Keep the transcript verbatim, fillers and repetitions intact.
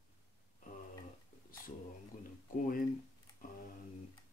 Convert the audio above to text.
Uh, so I'm gonna go in and